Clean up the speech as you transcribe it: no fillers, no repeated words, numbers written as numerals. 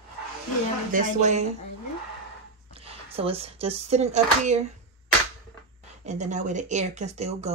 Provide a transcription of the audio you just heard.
This way. So it's just sitting up here, and then that way the air can still go.